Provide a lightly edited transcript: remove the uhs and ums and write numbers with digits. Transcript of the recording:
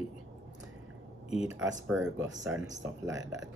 Eat asparagus and stuff like that.